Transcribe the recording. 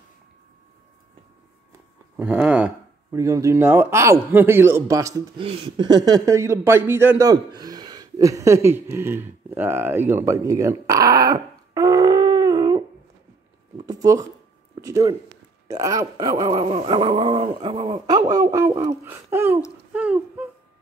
Aha. What are you going to do now? Ow! You little bastard. You gonna bite me then, dog? Ah, you're gonna bite me again. Ah! Ah! What the fuck? What you doing? Ow, ow, ow, ow, ow, ow, ow, ow, ow, ow, ow, ow, ow, ow, ow, ow.